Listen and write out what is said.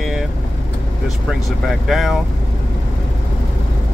This brings it back down.